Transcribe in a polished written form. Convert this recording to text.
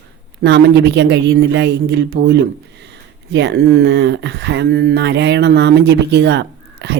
നാമം ജപിക്കാൻ കഴിയുന്നില്ല എങ്കിൽ പോലും നാരായണ നാമം ജപിക്കുക.